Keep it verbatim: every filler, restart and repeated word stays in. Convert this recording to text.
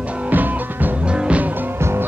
(no speech)